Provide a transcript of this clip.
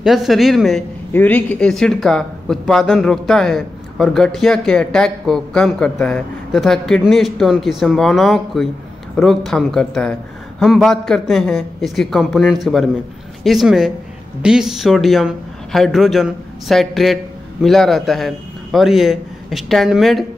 यह शरीर में यूरिक एसिड का उत्पादन रोकता है और गठिया के अटैक को कम करता है तथा किडनी स्टोन की संभावनाओं की रोकथाम करता है। हम बात करते हैं इसके कंपोनेंट्स के बारे में। इसमें D sodium hydrogen citrate मिला रहता है और ये स्टैंडमेड।